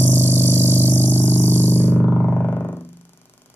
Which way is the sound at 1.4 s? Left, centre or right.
Right.